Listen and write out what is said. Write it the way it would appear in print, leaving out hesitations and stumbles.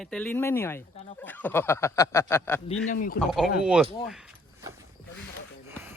แต่ลิ้นไม่เหนื่อย ลิ้นยังมีคุณ เอาโอ้ย